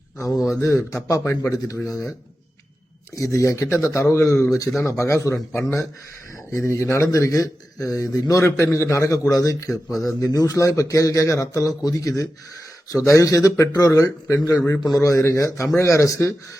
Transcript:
அவங்க வந்து தப்பாக பயன்படுத்திட்டு இருக்காங்க. இது என் கிட்ட இந்த தரவுகள் வச்சு தான் நான் பகாசுரன் பண்ணேன். இது இன்னைக்கு நடந்திருக்கு. இது இன்னொரு பெண்ணுக்கு நடக்கக்கூடாது. இப்போ இந்த நியூஸ்லாம் இப்போ கேட்க கேட்க ரத்தம்லாம் கொதிக்குது. ஸோ தயவுசெய்து பெற்றோர்கள், பெண்கள் விழிப்புணர்வாக இருங்க. தமிழக அரசு